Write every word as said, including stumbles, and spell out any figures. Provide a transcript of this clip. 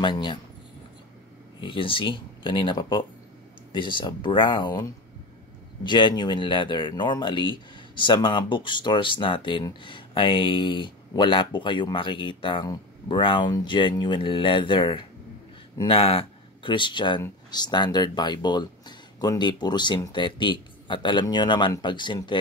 Niya. You can see, kanina pa po, this is a brown genuine leather. Normally, sa mga bookstores natin ay wala po kayong makikitang brown genuine leather na Christian Standard Bible, kundi puro synthetic. At alam nyo naman, pag synthetic,